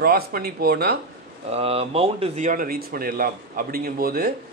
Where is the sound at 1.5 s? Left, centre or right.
Right.